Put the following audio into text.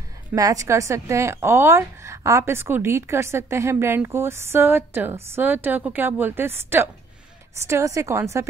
Match कर सकते हैं और आप इसको रीड कर सकते हैं ब्लेंड को। स ट को क्या बोलते हैं? स्ट। स्ट से कौन सा?